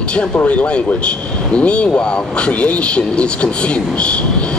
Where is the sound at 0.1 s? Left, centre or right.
Left.